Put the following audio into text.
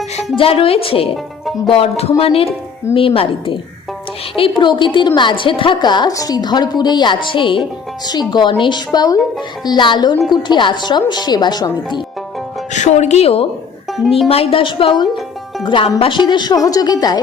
যা রয়েছে বর্ধমানের মেমারিতে। এই প্রকৃতির মাঝে থাকা শ্রীধরপুরেই আছে শ্রী গণেশ বাউল লালনকুঠি আশ্রম সেবা সমিতি। স্বর্গীয় নিমাই দাস বাউল গ্রামবাসীদের সহযোগিতায়।